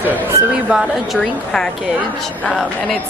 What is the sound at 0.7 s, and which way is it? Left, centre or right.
Speech, centre.